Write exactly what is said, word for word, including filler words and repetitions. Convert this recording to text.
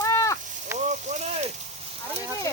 हो, कोण आहे? अरे.